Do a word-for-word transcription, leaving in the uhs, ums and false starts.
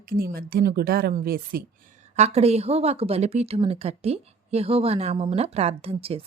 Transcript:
మధ్యను గుడారం వేసి అక్కడ యెహోవాకు బలిపీఠమును కట్టి యెహోవా నామమున ప్రార్థన చేసి.